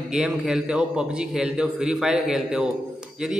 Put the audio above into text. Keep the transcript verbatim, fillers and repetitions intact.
Game खेलते हो, PUBG खेलते हो, फ्री फायर खेलते हो, यदि।